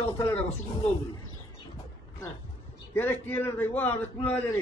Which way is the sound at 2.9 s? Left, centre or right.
Centre.